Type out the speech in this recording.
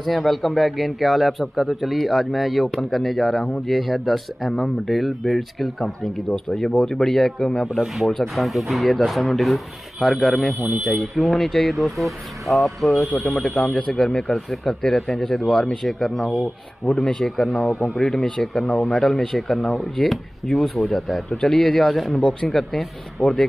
हैं, welcome back again. क्या हाल है आप सबका। तो चलिए आज मैं ये ओपन करने जा रहा हूँ। ये है 10 mm drill build skill company की। दोस्तों ये बहुत ही बढ़िया एक मैं प्रोडक्ट बोल सकता हूँ, क्योंकि ये 10 mm ड्रिल हर घर में होनी चाहिए। क्यों होनी चाहिए दोस्तों? आप छोटे मोटे काम जैसे घर में करते करते रहते हैं, जैसे दीवार में शेक करना हो, वुड में शेक करना हो, कंक्रीट में शेक करना हो, मेटल में शेक करना हो, ये यूज़ हो जाता है। तो चलिए ये आज अनबॉक्सिंग करते हैं और देख।